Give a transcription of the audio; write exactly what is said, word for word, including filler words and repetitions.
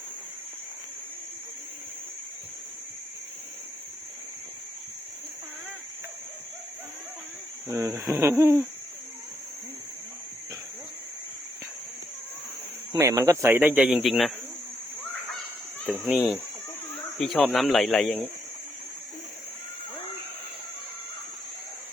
อืม แม่มันก็ใสได้ใจจริง ๆ นะ ถึงนี่ พี่ชอบน้ำไหลๆอย่างนี้